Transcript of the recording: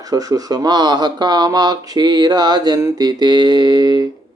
సుషుమాః కామాక్షి రాజంతి తే.